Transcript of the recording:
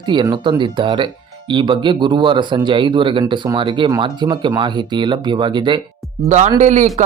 ತಂದಿದ್ದಾರೆ. ಈ ಬಗ್ಗೆ ಗುರುವಾರ ಸಂಜೆ 5:30 ಗಂಟೆ ಸುಮಾರಿಗೆ ಮಾಧ್ಯಮಕ್ಕೆ ಮಾಹಿತಿ ಲಭ್ಯವಾಗಿದೆ. ದಾಂಡೇಲಿ.